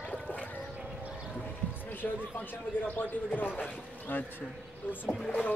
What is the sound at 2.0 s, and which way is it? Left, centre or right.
Speech, left.